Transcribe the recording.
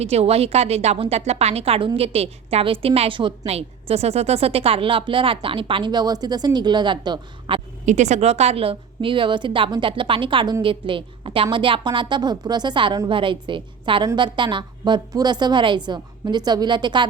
मी जेव्हा ही कारले दाबून त्यातलं पाणी काढून घेते त्यावेळेस ती मॅश होत नाही. जसं तसं ते कारलं आपलं राहतं आणि पाणी व्यवस्थित असं निघलं जातं. इथे सगळं कारलं मी व्यवस्थित दाबून त्यातलं पाणी काढून घेतले. त्यामध्ये आपण आता भरपूर असं सारण भरायचं आहे. सारण भरताना भरपूर असं भरायचं म्हणजे चवीला ते कारलं.